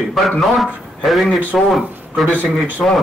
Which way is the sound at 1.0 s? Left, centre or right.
Centre.